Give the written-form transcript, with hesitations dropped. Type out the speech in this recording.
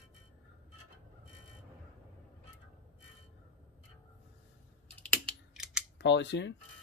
Polytune.